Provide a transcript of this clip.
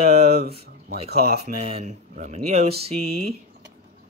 Mike Hoffman, Roman Josi.